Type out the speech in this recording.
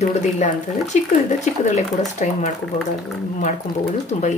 ದೊಡ್ಡದಿಲ್ಲ ಅಂತಂದರೆ ಚಿಕ್ಕದಿದ್ದರೆ ಚಿಕ್ಕದ್ರಲ್ಲೇ ಕೂಡ ಸ್ಟ್ರೈನ್ ಮಾಡ್ಕೊಬೋದು. ತುಂಬ.